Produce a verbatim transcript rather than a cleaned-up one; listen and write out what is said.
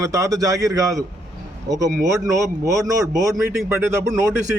తాత జాగీర్ కాదు. ఒక board no board no board meeting పెట్టేటప్పుడు నోటీస్.